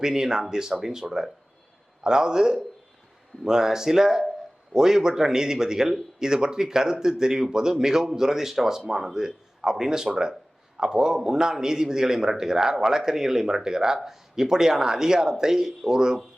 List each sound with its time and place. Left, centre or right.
0.0 s a man's voice: centre